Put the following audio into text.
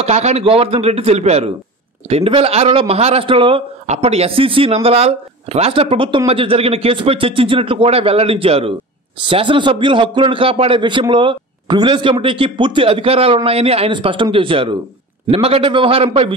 కాకాణి గోవర్ధన్ రెడ్డి తెలిపారు. 2006లో మహారాష్ట్రలో అప్పటి ఎస్ఈసీ నందలాల్ రాష్ట్ర ప్రభుత్వం మధ్య జరిగిన కేసుపై చర్చించినట్లు కూడా వెల్లడించారు. శాసనసభ్యుల హక్కులను కాపాడే విషయంలో ప్రివిలేజ్ కమిటీకి పూర్తి అధికారాలున్నాయని ఆయన స్పష్టం చేశారు. నిమ్మగడ్డ వ్యవహారంపై.